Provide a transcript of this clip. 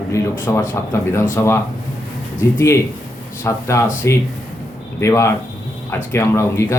হুগলি লোকসভার 7টা বিধানসভা জিতিয়ে 7টা সিট দেওয়ার আজকে আমরা অঙ্গীকার।